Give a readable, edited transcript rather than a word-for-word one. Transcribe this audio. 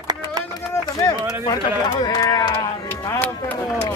Primera vez, ¿no, carnal? También. Fuerte aplauso. Rifado, perro.